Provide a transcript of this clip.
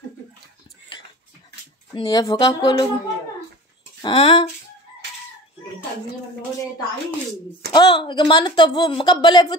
Ni avoka kolo. Ah. Oh, gimana tuh, bu? Makabale.